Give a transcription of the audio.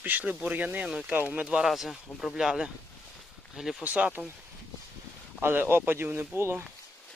Пішли бур'яни, ну, яка ми два рази обробляли гліфосатом, але опадів не було.